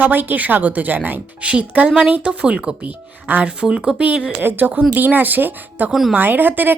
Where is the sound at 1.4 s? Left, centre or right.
Right.